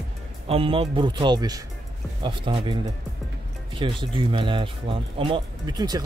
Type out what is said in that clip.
Amma brutal bir avtomobildir. Fikirləşsə düymələr falan. Amma bütün.